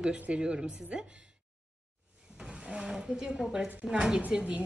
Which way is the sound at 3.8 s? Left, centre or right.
Centre.